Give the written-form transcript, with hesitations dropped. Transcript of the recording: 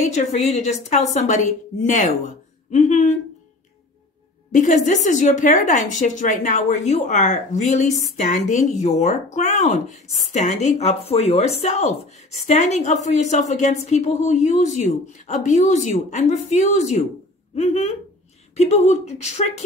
Nature for you to just tell somebody no. Because this is your paradigm shift right now where you are really standing your ground, standing up for yourself, standing up for yourself against people who use you, abuse you, and refuse you. People who trick